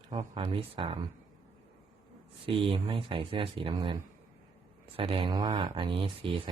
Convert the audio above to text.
ข้อความที่3 C ไม่ใส่เสื้อสีน้ำเงิน แสดงว่าอันนี้ C ใส่